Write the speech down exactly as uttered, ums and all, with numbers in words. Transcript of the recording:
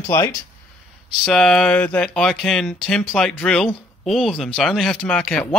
Template so that I can template drill all of them. So I only have to mark out one.